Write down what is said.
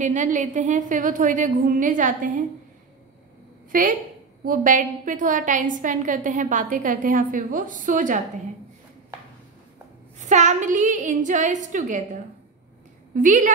Dinner लेते हैं, फिर वो थोड़ी देर घूमने जाते हैं, फिर वो बेड पे थोड़ा टाइम स्पेंड करते हैं, बातें करते हैं, फिर वो सो जाते हैं। Family enjoys together. We love.